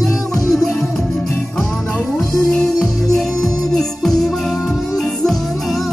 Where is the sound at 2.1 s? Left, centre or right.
Centre.